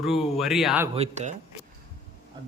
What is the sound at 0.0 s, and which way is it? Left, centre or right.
Speech, centre.